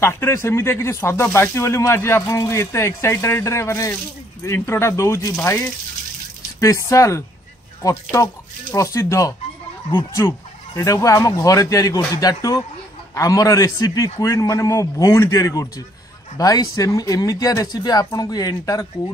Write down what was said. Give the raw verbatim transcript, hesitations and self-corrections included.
ପାଟିରେ ସେମିତିଆ କିଛି ସ୍ୱାଦ ପାଇଛି ବୋଲି ମୁଁ ଆଜି ଆପଣଙ୍କୁ ଏତେ ଏକ୍ସାଇଟେଡରେ ମାନେ ଇଣ୍ଟ୍ରୋଟା ଦଉଛି। ଭାଇ, ସ୍ପେଶାଲ କଟକ ପ୍ରସିଦ୍ଧ ଗୁପଚୁପ, ଏଟାକୁ ଆମ ଘରେ ତିଆରି କରୁଛି। That two ଆମର ରେସିପି କୁଇନ୍, ମାନେ ମୋ ଭଉଣୀ ତିଆରି କରୁଛି। ଭାଇ, ସେମି ଏମିତିଆ ରେସିପି ଆପଣଙ୍କୁ ଏଣ୍ଟାୟାର କୋଉ।